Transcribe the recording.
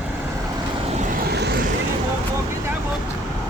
นี่โบกโบกนี่นะโบก